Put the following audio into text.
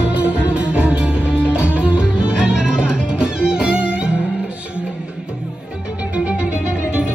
Hep beraber.